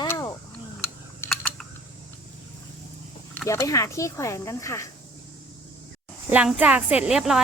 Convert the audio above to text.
ว เดี๋ยวไปหาที่แขวนกันค่ะ หลังจากเสร็จเรียบร้อย